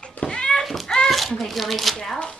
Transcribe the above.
Okay, do you want me to take it out?